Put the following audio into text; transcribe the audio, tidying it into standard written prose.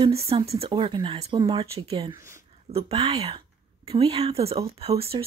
Soon as something's organized, we'll march again. Lubya, can we have those old posters